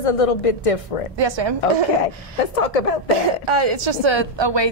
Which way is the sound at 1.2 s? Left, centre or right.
Right.